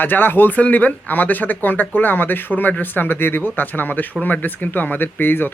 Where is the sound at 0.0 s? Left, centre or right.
Left.